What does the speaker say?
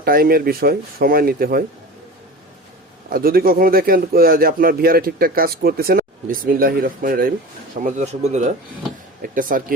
টাইমের বিষয়, সময় নিতে হয়। আর যদি কখনো দেখেন যে আপনার ভিআরআই ঠিকঠাক কাজ করতেছে না, বিসমিল্লাহির রহমানির রহিম। সমাজ দর্শক বন্ধুরা, একটা সার্কিট।